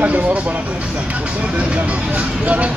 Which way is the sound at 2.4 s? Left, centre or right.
Right.